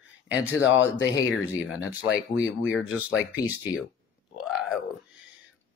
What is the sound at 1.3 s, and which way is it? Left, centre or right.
Speech, centre.